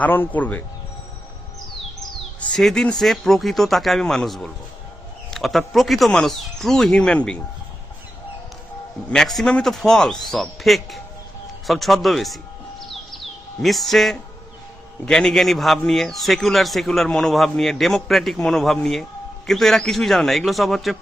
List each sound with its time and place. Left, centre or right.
0.0 s speech: left
2.5 s a man's voice: centre
9.1 s a man's voice: centre
12.8 s bird: centre
15.0 s a man's voice: centre